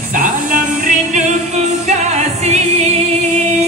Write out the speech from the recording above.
Salam rinduku kasih.